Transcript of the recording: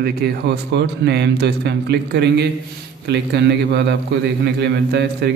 देखिए hotspot name, तो इस पर हम क्लिक करेंगे। क्लिक करने के बाद आपको देखने के लिए मिलता है इस तरीके।